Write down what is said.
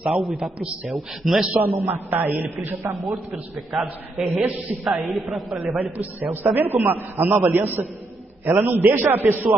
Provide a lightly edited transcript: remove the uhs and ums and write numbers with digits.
Salvo e vá para o céu. Não é só não matar ele, porque ele já está morto pelos pecados, é ressuscitar ele para levar ele para o céu. Você está vendo como a nova aliança, ela não deixa a pessoa